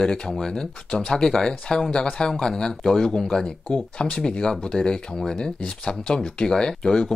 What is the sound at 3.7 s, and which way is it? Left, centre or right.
Speech, left.